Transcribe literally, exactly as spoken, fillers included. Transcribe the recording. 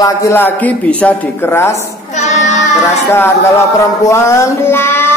Laki-laki bisa dikeras, keraskan. Kalau perempuan?